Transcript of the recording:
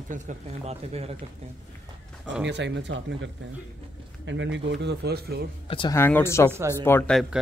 Conference करते हैं, बातें वगैरह करते हैं, अपनी असाइनमेंट साथ में करते हैं। And when we go to the first floor, अच्छा, hang out spot type का।